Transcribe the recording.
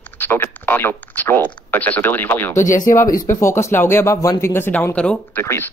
Spoken audio. Scroll. Accessibility volume. तो जैसे अब आप इस पे फोकस लाओगे, अब आप वन फिंगर से डाउन करो। Decrease.